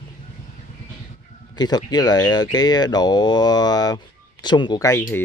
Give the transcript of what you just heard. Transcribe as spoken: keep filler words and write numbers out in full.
Kỹ thuật với lại cái độ sung của cây thì.